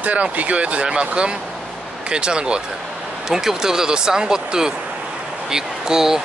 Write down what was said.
랑 비교해도 될 만큼 괜찮은 것 같아요. 돈키호테보다 더 싼 것도 있고.